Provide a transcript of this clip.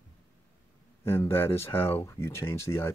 And that is how you change the